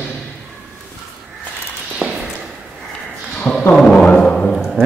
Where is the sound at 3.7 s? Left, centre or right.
Centre.